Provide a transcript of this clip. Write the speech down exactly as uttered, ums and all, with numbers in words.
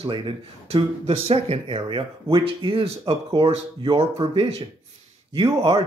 To the second area, which is, of course, your provision. You are